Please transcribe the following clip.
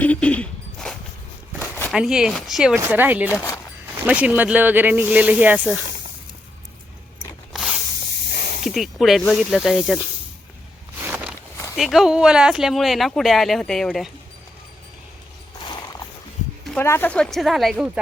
आणि हे शेवटचं राहिलेलं मशीनमधलं वगैरे निघलेलं हे असं किती कुड्या आहेत बघितलं का ह्याच्यात. ते गहू ओला असल्यामुळे ना कुड्या आल्या होत्या एवढ्या, पण आता स्वच्छ झालाय गहू.